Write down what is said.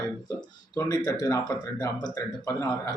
98 42 52 16.